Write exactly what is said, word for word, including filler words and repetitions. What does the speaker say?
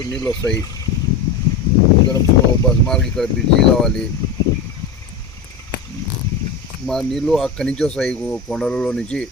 నీళ్ళు వస్తాయి. ఇక్కడ బస్ మార్గ్, ఇక్కడ బ్రిడ్జి కావాలి. మా నీళ్ళు అక్కడి నుంచి వస్తాయి, కొండలలో నుంచి.